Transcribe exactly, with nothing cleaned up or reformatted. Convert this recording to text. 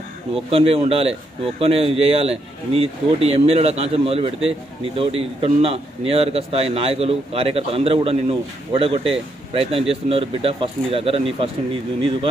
నువ్వు ఒక్కనివే ఉండాలి, నువ్వు ఒక్కనివే చేయాలి. నీ తోటి ఎమ్మెల్యేల కాన్సెప్ట్ మొదలు పెడితే నీ తోటి ఇక్కడున్న నియోజకవర్గ స్థాయి నాయకులు, కార్యకర్తలు అందరూ కూడా నిన్ను ఓడగొట్టే ప్రయత్నం చేస్తున్నారు బిడ్డ. ఫస్ట్ నీ దగ్గర నీ ఫస్ట్ నీ నీ దుకాణం.